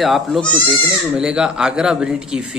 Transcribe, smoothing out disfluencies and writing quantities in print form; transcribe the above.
आप लोग को देखने को मिलेगा आगरा ब्रीड की।